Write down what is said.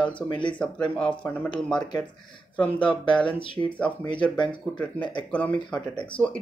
Also mainly subprime of fundamental markets from the balance sheets of major banks could threaten economic heart attack. So it